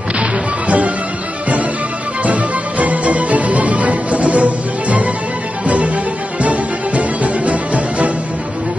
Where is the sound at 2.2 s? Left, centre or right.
Right.